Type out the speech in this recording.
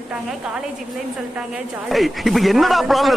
சொல்லிட்டாங்க, காலேஜ் இல்லைன்னு சொல்லிட்டாங்க. ஜாலி. இப்ப என்னடா பிளான்?